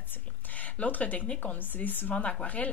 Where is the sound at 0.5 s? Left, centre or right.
Left.